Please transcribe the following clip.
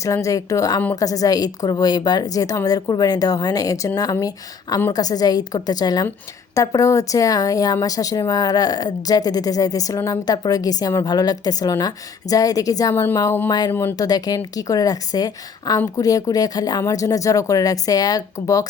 যে একটু আম্মুর কাছে যাই ঈদ করবো এবার, যেহেতু আমাদের কুরবানি দেওয়া হয় না, এর জন্য আমি আম্মুর কাছে যাই ঈদ করতে চাইলাম। তারপরে হচ্ছে আমার শাশুড়ি মারা যাইতে দিতে চাইতেছিল না, আমি তারপরে গেছি, আমার ভালো লাগতেছিল না। যাই দেখি যে আমার মা ও মায়ের মন তো দেখেন কি করে রাখছে, আম কুড়িয়ে কুড়িয়ে খালি আমার জন্য জড়ো করে রাখছে, এক বক্স।